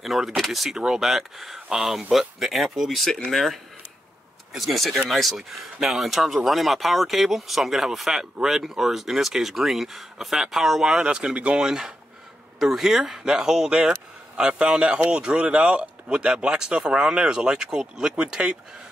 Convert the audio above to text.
In order to get this seat to roll back. But the amp will be sitting there. It's going to sit there nicely. Now, in terms of running my power cable, so I'm going to have a fat red, or in this case green, a fat power wire that's going to be going through here, that hole there. I found that hole, drilled it out with that black stuff around there is electrical liquid tape.